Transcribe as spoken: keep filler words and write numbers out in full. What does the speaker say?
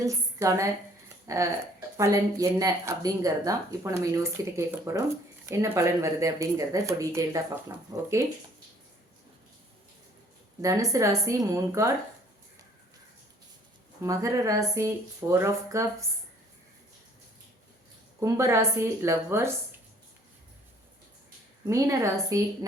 சிங்கிள்ஸ்க்கான பலன் என்ன அப்படிங்கிறது தான் இப்போ நம்ம யூனிவர்ஸ் கிட்ட கேட்க போகிறோம். என்ன பலன் வருது அப்படிங்கிறத இப்போ டீட்டெயில்டாக பார்க்கலாம். ஓகே, தனுசு ராசி மூன் கார்டு, மகர ராசி four of cups, கும்பராசி லவ்வர்ஸ், மீன ராசி.